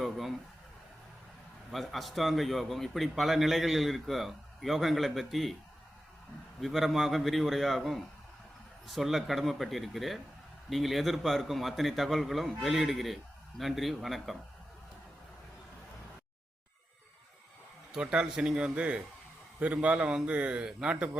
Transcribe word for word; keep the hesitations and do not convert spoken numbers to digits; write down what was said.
யோகம், அஷ்டாங்க யோகம், இப்படி பல நிலைகளில் இருக்க யோகங்களை பற்றி விவரமாக விரிவுரையாகவும் சொல்ல கடமைப்பட்டிருக்கிறேன். நீங்கள் எதிர்பார்க்கும் அத்தனை தகவல்களும் வெளியிடுகிறேன். நன்றி, வணக்கம். தொட்டால் சினிங்க வந்து பெரும்பாலும் வந்து நாட்டுப்புற.